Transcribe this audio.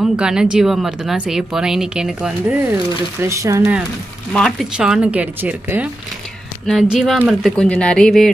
கனஜீவாமிர்தம் தான் செய்ய போகிறேன். இன்றைக்கி எனக்கு வந்து ஒரு ஃப்ரெஷ்ஷான மாட்டுச்சாணம் கிடச்சிருக்கு. நான் ஜீவாமிர்தத்தை கொஞ்சம் நிறையவே